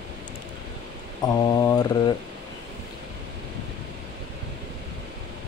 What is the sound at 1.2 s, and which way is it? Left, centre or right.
Speech, centre.